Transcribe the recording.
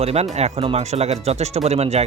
পরিমাণ, এখনও মাংস লাগার যথেষ্ট পরিমাণ জায়গা।